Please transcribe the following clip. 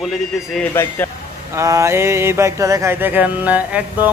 বলে দিতেছি এই বাইকটা, এই বাইকটা দেখাই, দেখেন একদম।